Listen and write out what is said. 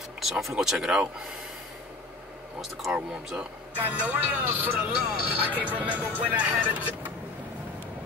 So I'm finna go check it out once the car warms up. Got no love for the law. I can't remember when I had a.